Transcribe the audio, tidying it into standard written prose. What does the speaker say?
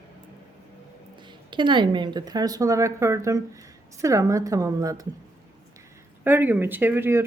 Kenar ilmeğimi de ters olarak ördüm. Sıramı tamamladım. Örgümü çeviriyorum.